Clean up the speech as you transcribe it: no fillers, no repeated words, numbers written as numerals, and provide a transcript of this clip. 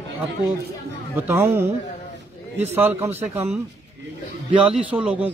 आपको बताऊं, इस साल कम से कम 4200 लोगों।